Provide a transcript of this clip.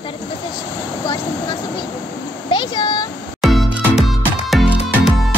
Espero que vocês gostem do nosso vídeo. Beijo!